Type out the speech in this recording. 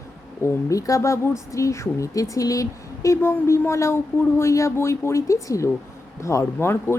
অম্বিকাবাবুর স্ত্রী শুনিতেছিলেন এবং বিমলা উপুড় হইয়া বই পড়িতেছিল। ধড়মড়।